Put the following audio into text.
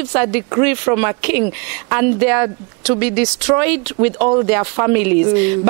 A decree from a king, and they are to be destroyed with all their families.